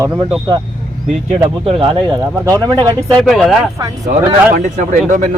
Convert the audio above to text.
Government ఒక్క మీరు ఇచ్చే డబ్బులతో కాలేదు కదా, మరి గవర్నమెంట్ కట్టిస్తే అయిపోయి కదా. గవర్నమెంట్ ఫండ్ ఇచ్చినప్పుడు ఎండోమెంట్.